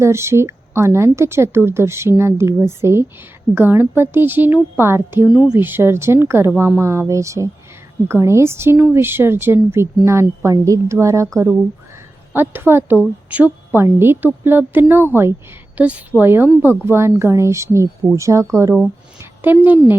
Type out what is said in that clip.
ચતુર્દશી, અનંત ચતુર્દશીના દિવસે ગણપતિજીનું પાર્થિવનું વિસર્જન કરવામાં આવે છે. ગણેશજીનું વિસર્જન વિજ્ઞાન પંડિત દ્વારા કરવું અથવા તો જો પંડિત ઉપલબ્ધ ન હોય તો સ્વયં ભગવાન ગણેશની પૂજા કરો, તેમને.